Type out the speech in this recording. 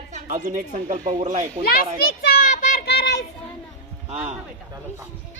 अजून एक संकल्प उरलाय, कोणता राहिला? प्लास्टिकचा वापर करायचा. हा.